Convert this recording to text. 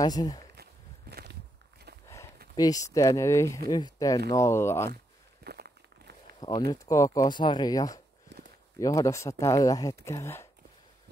Pisteen eli 1-0. On nyt KK-sarja johdossa tällä hetkellä.